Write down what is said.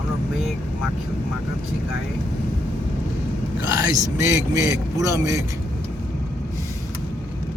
আমরা মেঘ মাখাচ্ছি গায়ে। গাইস, মেঘ মেঘ, পুরা মেঘ।